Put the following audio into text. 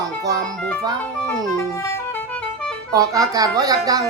องความผู้ฟัง ออกอากาศว่ายับยั้ง